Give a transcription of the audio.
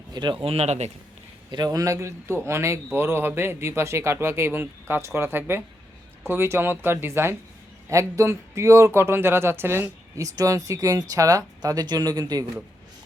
এটা ওড়নাটা দেখেন, এটা ওড়না কিন্তু অনেক বড় হবে, দুই পাশে কাটওয়াকে এবং কাজ করা থাকবে। খুবই চমৎকার ডিজাইন, একদম পিওর কটন। যারা চাচ্ছিলেন স্টোন সিকোয়েন্স ছাড়া, তাদের জন্য কিন্তু এগুলো।